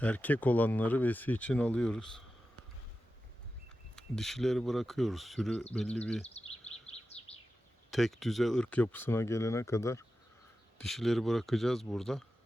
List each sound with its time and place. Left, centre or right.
0.0 s speech: centre
3.9 s speech: centre
6.8 s bird vocalization: centre
7.9 s speech: centre